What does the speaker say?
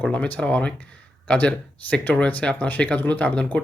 করলাম। এছাড়াও অনেক কাজের সেক্টর রয়েছে, আপনারা সেই কাজগুলোতে আবেদন করতে।